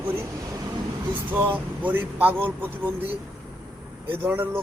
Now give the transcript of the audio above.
করি। দুস্থ, গরিব, পাগল, প্রতিবন্ধী এই ধরনের লোক।